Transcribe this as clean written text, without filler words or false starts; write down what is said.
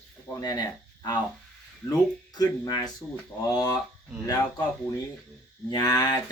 ผู้กองแดงเนี่ยเอาลุกขึ้นมาสู้ต่อ แล้วก็พรุ่งนี้ญา